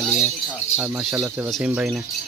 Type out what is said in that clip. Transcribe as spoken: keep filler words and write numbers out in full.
लिए और माशाल्लाह से वसीम भाई ने।